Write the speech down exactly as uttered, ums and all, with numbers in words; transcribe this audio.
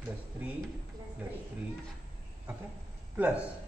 Plus three plus three, okay, plus.